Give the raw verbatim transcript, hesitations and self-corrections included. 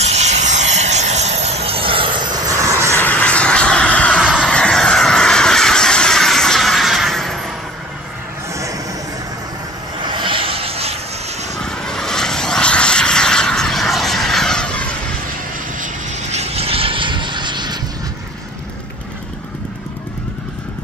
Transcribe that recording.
(no speech)